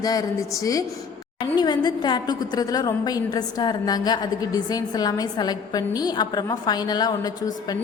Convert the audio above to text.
தான் இருந்துச்சு. அண்ணி வந்து டேட்டூ குத்துறதுல ரொம்ப இன்ட்ரெஸ்டாக இருந்தாங்க. அதுக்கு டிசைன்ஸ் எல்லாமே செலக்ட் பண்ணி அப்புறமா ஃபைனலாக ஒன்று சூஸ் பண்ணி.